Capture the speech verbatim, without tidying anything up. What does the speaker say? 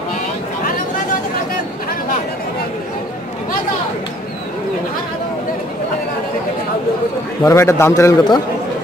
বড় ভাইটার দাম চাইলেন কত?